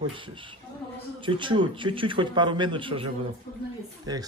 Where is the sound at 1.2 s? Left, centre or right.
Centre.